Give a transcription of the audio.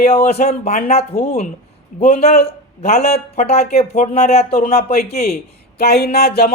पर्यावसन भांडणात होऊन गोंधळ घालत फटाके फोडणाऱ्या तरुणापैकी काहींना जमा.